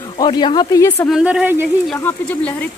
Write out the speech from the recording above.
और यहाँ पे ये समंदर है, यही यहाँ पे जब लहरें।